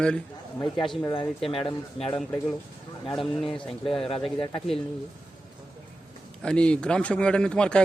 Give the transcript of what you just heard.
मिळाली? माहिती अशी मिळाली, त्या मॅडमकडे गेलो, मॅडमने सांगितलं राजागिरा टाकलेली नाही आहे. आणि ग्रामसेवक मॅडमने तुम्हाला काय?